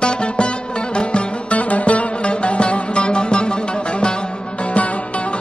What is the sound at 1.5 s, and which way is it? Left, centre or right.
Music, left.